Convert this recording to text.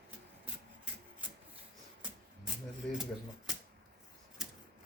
Lim.